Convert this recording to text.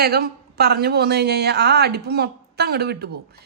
വേഗം പറഞ്ഞു പോന്നു കഴിഞ്ഞ് കഴിഞ്ഞാൽ ആ അടിപ്പ് മൊത്തം അങ്ങോട്ട് വിട്ടുപോകും.